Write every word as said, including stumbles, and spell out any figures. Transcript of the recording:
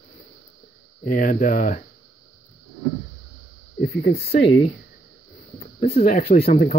And uh, if you can see, this is actually something called